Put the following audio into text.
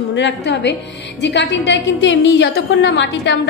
মনে রাখতে হবে যে কাটিংটাই কিন্তু এমনি যতক্ষণ না মাটিতে আমরা